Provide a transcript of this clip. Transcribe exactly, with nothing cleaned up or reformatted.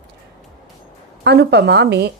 अनुपमा में।